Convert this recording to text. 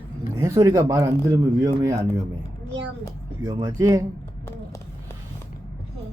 해솔이가 말 안 들으면 위험해, 안 위험해? 위험해. 위험하지? 응.